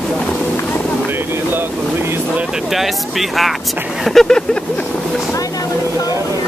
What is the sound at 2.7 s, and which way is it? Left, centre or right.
Speech, centre.